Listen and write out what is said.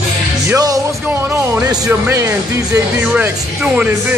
Yo, what's going on? It's your man, DJ D-Rex, doing it big.